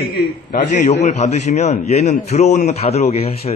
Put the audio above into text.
나중에 요금을 받으시면 얘는 들어오는 건 다 들어오게 하셔야.